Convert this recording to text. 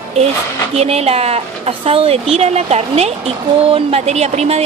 Tiene el asado de tira la carne y con materia prima de